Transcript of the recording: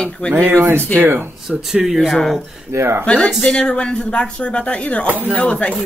Maybe When he was 2. So 2 years old. Yeah. But they never went into the backstory about that either. All we know is that he